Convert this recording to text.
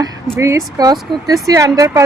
Bridge cross করতেছি, underpass.